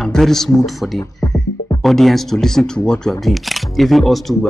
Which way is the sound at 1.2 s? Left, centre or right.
Left.